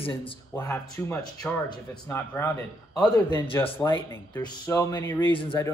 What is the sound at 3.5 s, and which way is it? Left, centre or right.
Speech, centre.